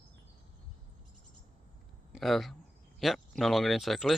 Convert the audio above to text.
Yep, no longer in circulation.